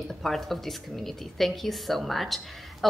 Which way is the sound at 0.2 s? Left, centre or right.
Centre.